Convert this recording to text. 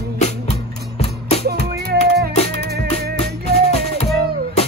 Oh yeah, yeah.